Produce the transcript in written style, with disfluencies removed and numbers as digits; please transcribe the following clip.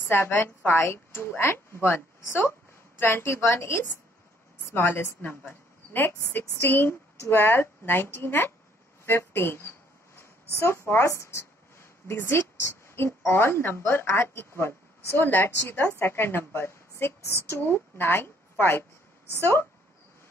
7, 5, 2 and 1. So 21 is smallest number. Next 16, 12, 19 and 15. So first digit in all number are equal. So let's see the second number 6, 2, 9, 5. So